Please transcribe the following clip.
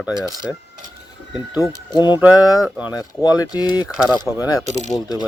আছে, কিন্তু কোনোটা মানে কোয়ালিটি খারাপ হবে না, এতটুকু বলতে পারি।